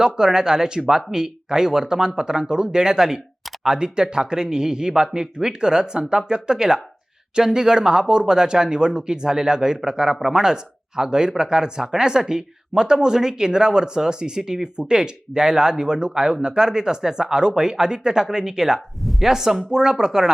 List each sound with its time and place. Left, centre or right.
0.0 s speech: centre